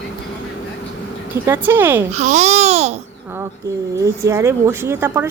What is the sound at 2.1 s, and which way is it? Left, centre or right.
Speech, right.